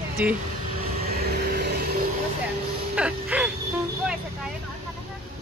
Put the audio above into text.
Tui.